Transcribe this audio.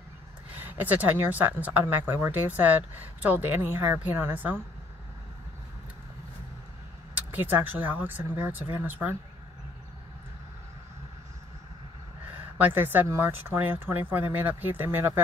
It's a 10-year sentence automatically, where Dave said, he told Danny he hired Pete on his own. Pete's actually Alex and Beard, Savannah's friend. Like they said, March 20th, 24, they made up Pete. They made up